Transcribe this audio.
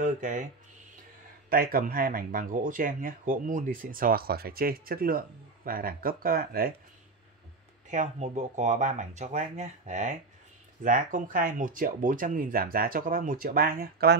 Cái tay cầm hai mảnh bằng gỗ cho em nhé, gỗ mun thì xịn sò khỏi phải chê, chất lượng và đẳng cấp các bạn đấy. Theo một bộ cò ba mảnh cho các bác nhé. Đấy. Giá công khai 1.400.000, giảm giá cho các bác 1.300.000 nhé. Các bác.